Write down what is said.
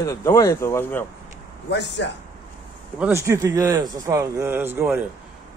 Давай это возьмем. Лося. Да подожди ты, я со Славой разговариваю.